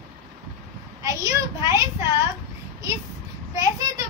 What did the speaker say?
अयो भाई साहब, इस पैसे तो।